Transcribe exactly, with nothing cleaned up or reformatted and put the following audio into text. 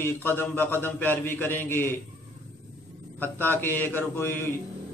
कदम ब कदम पैरवी करेंगे, हत्ता कि अगर कोई।